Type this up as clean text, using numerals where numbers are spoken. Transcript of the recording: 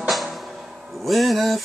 When I